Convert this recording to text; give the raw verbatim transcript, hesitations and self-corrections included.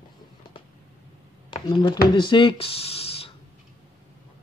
Number twenty-six.